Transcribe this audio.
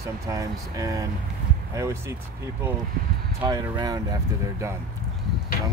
Sometimes, and I always see people tie it around after they're done.